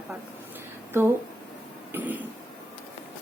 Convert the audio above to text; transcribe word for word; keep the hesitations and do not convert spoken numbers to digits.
ব্যাপার। তো।